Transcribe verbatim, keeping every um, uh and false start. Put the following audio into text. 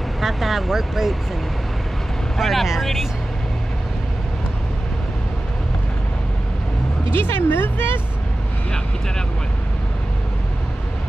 Have to have work boots and hard Ain't I hats. pretty? Did you say move this? Yeah, get that out of the way.